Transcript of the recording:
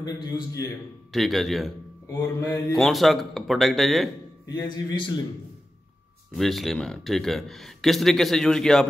Product use किए हैं। ठीक है जी। और मैं ये कौन सा प्रोडक्ट है ये? ये जी we slim. We slim है, ठीक है। किस तरीके से यूज़ किया आपने?